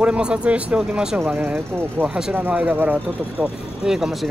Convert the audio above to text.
これも撮影しておきましょうかね。こう柱の間から撮っとくといいかもしれ